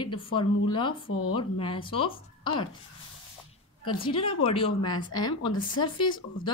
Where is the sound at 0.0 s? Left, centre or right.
Centre.